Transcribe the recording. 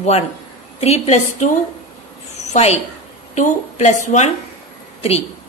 1. 3 plus 2 5. 2 plus 1 3.